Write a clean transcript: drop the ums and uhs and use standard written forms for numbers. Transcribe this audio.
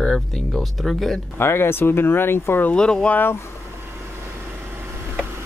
Everything goes through good. All right guys, so we've been running for a little while.